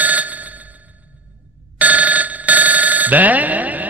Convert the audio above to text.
Beh.